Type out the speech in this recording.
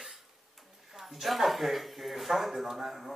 Diciamo che Freud non